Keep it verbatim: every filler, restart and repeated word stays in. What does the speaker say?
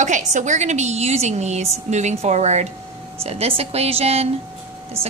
Okay, so we're gonna be using these moving forward. So this equation, this